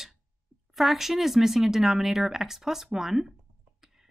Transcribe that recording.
Fraction is missing a denominator of x plus 1.